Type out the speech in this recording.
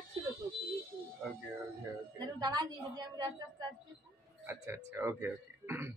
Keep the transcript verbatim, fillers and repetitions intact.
ছিল তো। ওকে ওকে ওকে। দাঁড়ান, আমি আস্তে আস্তে আসছি। আচ্ছা আচ্ছা, ওকে ওকে।